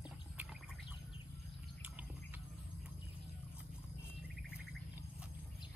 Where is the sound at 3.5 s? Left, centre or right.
Centre.